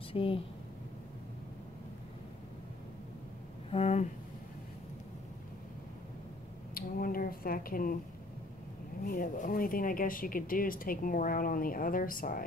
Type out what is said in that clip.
See? I wonder if that can, I mean, the only thing I guess you could do is take more out on the other side.